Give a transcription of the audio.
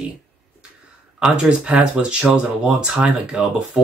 Andre's path was chosen a long time ago, before